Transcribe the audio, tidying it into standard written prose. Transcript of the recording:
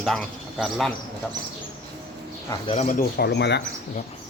ดังอาการลั่นนะครับ อ่ะเดี๋ยวเรามาดูถอดลงมาแล้วนะครับ